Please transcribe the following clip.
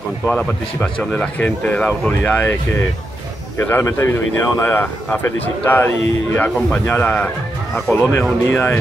Con toda la participación de la gente, de las autoridades que realmente vinieron a felicitar y a acompañar a Colonias Unidas.